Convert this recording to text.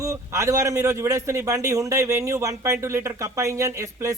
ఆదివారం ఈ రోజు విడేస్తున్న ఈ బండి Hyundai Venue 1.2 litre Kappa engine S plus.